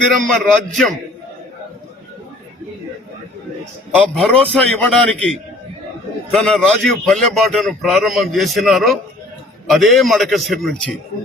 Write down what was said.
ఇందిరమ్మ రాజ్యం ఆ భరోసా ఇవ్వడానికి తన రాజీవ్ పల్లెబాటను ప్రారంభం చేసినారో అదే మడకశిర నుంచి.